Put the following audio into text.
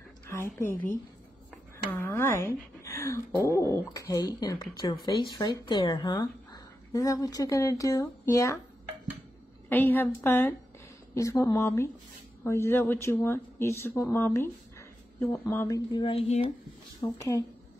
Hi, baby. Hi. Oh, okay. You're going to put your face right there, huh? Is that what you're going to do? Yeah? Are you having fun? You just want mommy? Oh, is that what you want? You just want mommy? You want mommy to be right here? Okay.